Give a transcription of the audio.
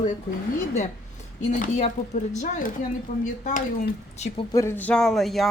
Далеко їде. Іноді я попереджаю, от я не пам'ятаю, чи попереджала я.